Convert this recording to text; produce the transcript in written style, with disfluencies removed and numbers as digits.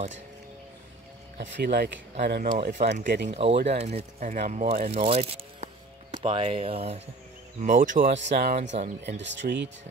I feel like, I don't know if I'm getting older and I'm more annoyed by motor sounds in the street.